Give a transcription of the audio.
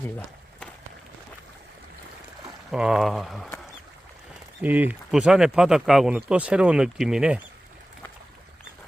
아, 이 부산의 바닷가하고는 또 새로운 느낌이네.